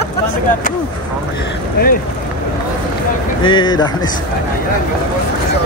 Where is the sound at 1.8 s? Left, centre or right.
Left.